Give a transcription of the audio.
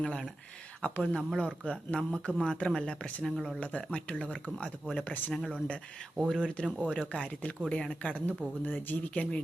അപ്പോൾ നമ്മൾ ഓർക്കുക, നമുക്ക് മാത്രമല്ല പ്രശ്നങ്ങളുള്ളത്, മറ്റുള്ളവർക്കും അതുപോലെ പ്രശ്നങ്ങളുണ്ട്. ഓരോരുത്തരും ഓരോ കാര്യത്തിൽ കൂടെയാണ് കടന്നു പോകുന്നത്. ജീവിക്കാൻ വേണ്ടി.